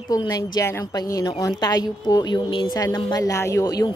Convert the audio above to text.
Pong nandyan ang Panginoon, tayo po yung minsan na malayo, yung